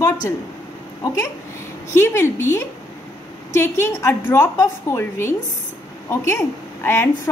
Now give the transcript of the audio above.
Bottle. Okay, he will be taking a drop of cold drinks, okay, and